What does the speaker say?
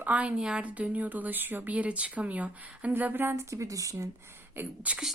Aynı yerde dönüyor dolaşıyor, bir yere çıkamıyor. Hani labirent gibi düşünün. Çıkış